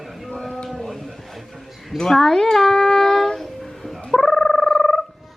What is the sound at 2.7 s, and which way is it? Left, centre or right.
Singing, centre.